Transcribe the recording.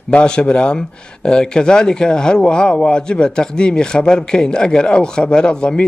باشە برام، كذلك هەروەها واجبە تەقدیمی خەبەر بکەین ئەگەر ئەو خەبەرە.